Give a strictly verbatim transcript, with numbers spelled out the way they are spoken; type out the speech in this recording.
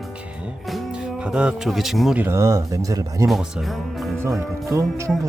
이렇게 바닥 쪽이 직물이라 냄새를 많이 먹었어요. 그래서 이것도 충분히.